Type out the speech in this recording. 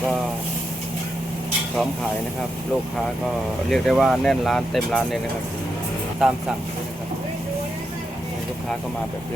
ก็ พร้อมขายนะครับ ลูกค้าก็เรียกได้ว่าแน่นร้านเต็มร้านเลยนะครับ ตามสั่งเลยนะครับ ลูกค้าก็มาแบบ